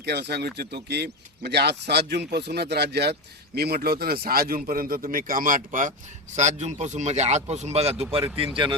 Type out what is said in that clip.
सांगू इच्छितो की म्हणजे आज 7 जूनपासूनच राज्यात, मी म्हटलं होतं ना 6 जूनपर्यंत तुम्ही कामं आटपा, 7 जूनपासून म्हणजे आजपासून बघा दुपारी 3च्या नंतर.